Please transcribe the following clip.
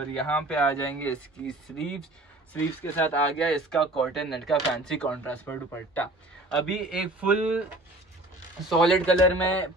और यहाँ पे आ जाएंगे इसकी स्लीव्स। स्लीव्स के साथ आ गया इसका कॉटन नेट का फैंसी कॉन्ट्रास्ट पर दुपट्टा। अभी एक full solid colour में।